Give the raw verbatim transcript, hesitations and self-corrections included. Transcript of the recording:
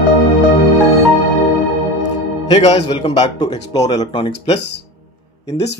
Hey guys, welcome back to Explore Electronics Plus. In this